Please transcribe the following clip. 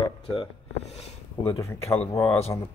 Got all the different coloured wires on the